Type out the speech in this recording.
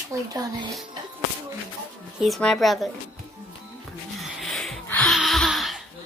We've done it. He's my brother.